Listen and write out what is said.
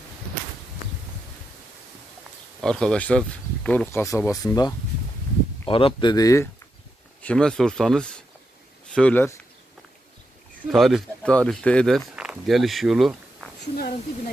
Arkadaşlar, Doruk kasabasında Arap dedeyi kime sorsanız söyler. Tarifte eder. Geliş yolu. Şunların dibine.